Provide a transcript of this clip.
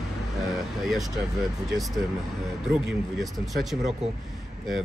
Jeszcze w 22, 23 roku.